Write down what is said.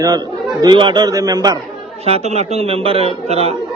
দুই ওয়ার্ডের যে মেম্বার, 7 এবং 8 নং মেম্বার তারা।